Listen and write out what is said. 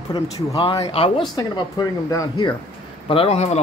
Put them too high. I was thinking about putting them down here, but I don't have enough.